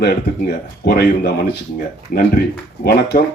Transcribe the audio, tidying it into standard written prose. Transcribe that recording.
எடுத்துக்குங்க, குறை இருந்தா மன்னிச்சுக்குங்க. நன்றி, வணக்கம்.